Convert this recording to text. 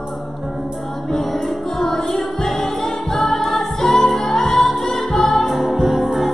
The miracle you waited for, the Savior of the born.